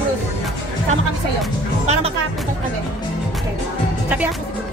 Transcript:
Sama kami sa'yo para makapunta kami. Okay. Sabi ako si